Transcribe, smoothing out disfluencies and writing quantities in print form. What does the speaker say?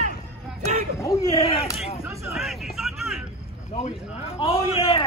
Oh yeah! No, he's not. Oh yeah!